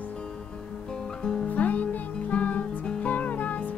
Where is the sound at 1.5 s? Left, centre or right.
Left.